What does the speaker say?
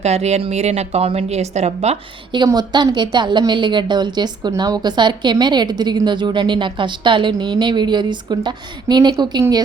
Curry అని మీరే నాకు కామెంట్ చేస్తారబ్బా. ఇక మొత్తానికైతే అల్లం వెల్లిగడ్డ చేసుకున్నా. ఒకసారి కెమెరా ఎటు తిరిగిందో చూడండి, నా కష్టాలు. నేనే వీడియో తీసుకుంటా, నేనే కుకింగ్.